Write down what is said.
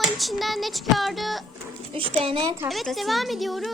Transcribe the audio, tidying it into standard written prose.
İçinden ne çıkıyordu? 3 tane tahta. Evet, devam ediyoruz.